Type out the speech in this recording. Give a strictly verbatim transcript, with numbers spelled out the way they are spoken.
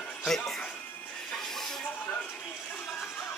はい。